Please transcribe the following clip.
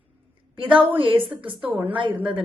பிதாவும் இயேசு கிறிஸ்துவும் ஒன்னா இருந்தது.